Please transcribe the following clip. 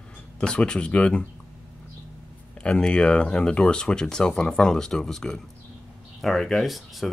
The switch was good, and the door switch itself on the front of the stove was good. Alright guys, so